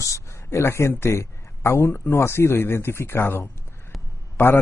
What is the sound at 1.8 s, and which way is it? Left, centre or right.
A man's voice, left.